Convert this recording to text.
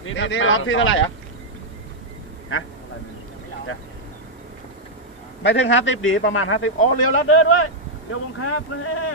นี่รอบที่เท่าไหร่อ่ะ ฮะ ไม่ถึง50ดีประมาณ50โอ้เลี้ยวแล้วเดินด้วยเลี้ยววงแคบเลย